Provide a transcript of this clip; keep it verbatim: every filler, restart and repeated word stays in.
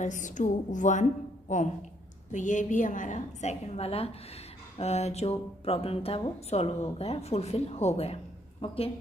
To one ohm. तो ये भी हमारा सेकंड वाला जो प्रॉब्लम था वो सॉल्व हो गया, फुलफिल हो गया। ओके।